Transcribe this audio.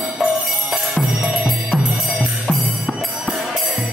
(no speech)